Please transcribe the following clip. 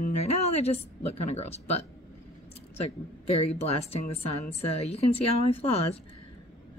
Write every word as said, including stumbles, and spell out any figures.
Right now they just look kind of gross, but it's like very blasting the sun, so you can see all my flaws.